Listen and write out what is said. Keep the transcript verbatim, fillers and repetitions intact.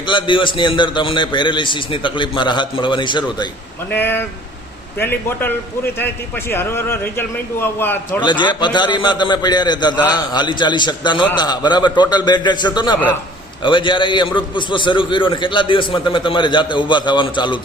કેટલા દિવસની અંદર તમને પેરેલિસિસની તકલીફમાં રાહત મળવાની શરૂ થઈ? મને પહેલી બોટલ પૂરી થઈ તે પછી હરવે હરવે રિઝલ્ટ માંડ્યું આવવા થોડો. એટલે જે પથારીમાં તમે પડ્યા રહેતા હતા, હાલી ચાલી શકતા નહોતા, બરાબર? Total bed rest હતો ને આપણે? હવે જ્યારે એ અમૃત પુષ્પ શરૂ કર્યું અને કેટલા દિવસમાં તમે તમારી જાતે ઊભા થવાનું ચાલુ?